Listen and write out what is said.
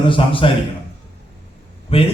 സംസാരിക്കണം. അപ്പൊ.